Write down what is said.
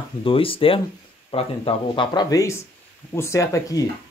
Dois ternos para tentar voltar para a vez. O certo aqui.